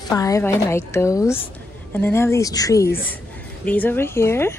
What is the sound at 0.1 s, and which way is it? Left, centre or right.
A woman's voice, centre.